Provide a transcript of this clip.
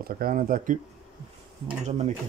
Käännetään No se menikin.